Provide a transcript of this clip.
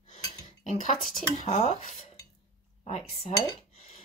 Then cut it in half, like so.